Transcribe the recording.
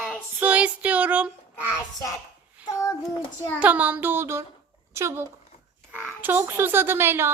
Su istiyorum. Taşı dolduracağım. Tamam, doldur. Çabuk. Çok susadım Ela.